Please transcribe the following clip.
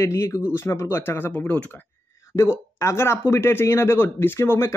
लिए, क्योंकि उसमें अपन को अच्छा खासा प्रॉफिट हो चुका है। देखो अगर आपको भी ट्रेड चाहिए ना, देखो डिस्क्रिप्शन बॉक्स में।